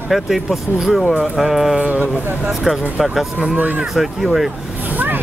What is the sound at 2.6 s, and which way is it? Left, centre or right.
Speech, centre.